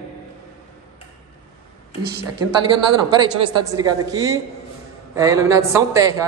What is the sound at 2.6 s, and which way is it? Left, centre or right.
Speech, centre.